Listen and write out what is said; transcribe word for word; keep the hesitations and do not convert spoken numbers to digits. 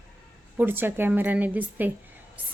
पुढच्या कॅमेऱ्याने दिसते.